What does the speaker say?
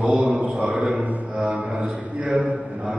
Rol in ons verhouding kan respekteer en dan.